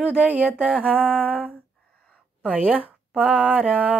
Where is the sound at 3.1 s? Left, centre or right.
Right.